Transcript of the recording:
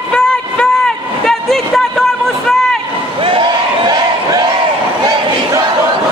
Weg, weg! Der Diktator muss weg! Weg, weg, weg! Der Diktator.